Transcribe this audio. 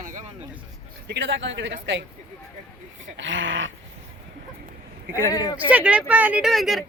इकडे दाखव, इकडे कसं काय. इकडे इकडे. सगळे पाणी डोंगर.